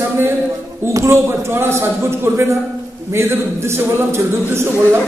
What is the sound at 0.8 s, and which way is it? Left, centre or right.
Speech, right.